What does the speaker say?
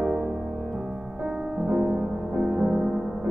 (no speech)